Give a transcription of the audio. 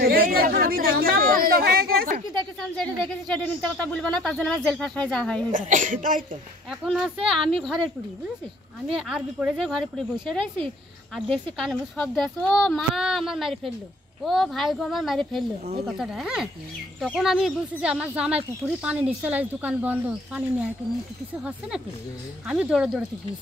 কি দেখেছিলাম, যেটা দেখেছি সেটা মিথ্যা কথা বলবো না, তার জন্য আমার জেল ফাঁস হয়ে যাওয়া হয় হয়ে যাবে। তাই তো। এখন হচ্ছে আমি ঘরের পুরি, বুঝেছিস, আমি আরবি পড়ে যে ঘরে পুরি বসে রয়েছি, আর দেখছি কানে মুখে শব্দ আছে, ও মা আমার মারি ফেললো, ও ভাই গো আমার মারি ফেললো, এই কথাটা। হ্যাঁ, তখন আমি বলছি যে আমার জামাই পুকুরে পানি নিচ্ছে, দোকান বন্ধ, পানি নিয়ে আর কি কিছু হচ্ছে নাকি? আমি দৌড়ে দৌড়তে গিয়েছি।